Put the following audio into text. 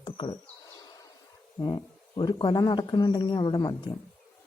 വസ്തുക്കൾ. ഒരു കൊല നടക്കുന്നുണ്ടെങ്കിൽ അവിടെ മദ്യം.